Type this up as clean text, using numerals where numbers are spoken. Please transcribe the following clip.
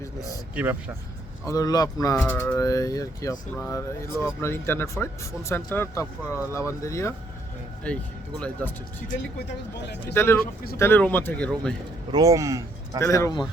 Business. কি ব্যবসা? আমাদের হলো আপনার এই আর কি, আপনার এলো আপনার internet point, phone centre, তারপর লাভান্দেরিয়া, এগুলাই জাস্ট। ইতালি রোমা থেকে, রোমে। রোম। ইতালি রোমা।